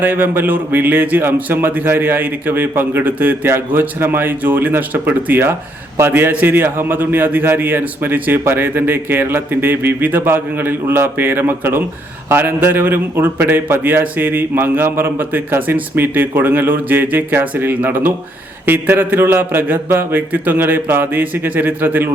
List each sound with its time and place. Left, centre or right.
0.0 s a man's voice: right